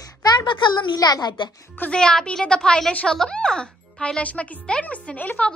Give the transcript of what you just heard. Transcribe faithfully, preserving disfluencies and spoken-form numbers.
Ver bakalım Hilal hadi. Kuzey abiyle de paylaşalım mı? Paylaşmak ister misin? Elif abla.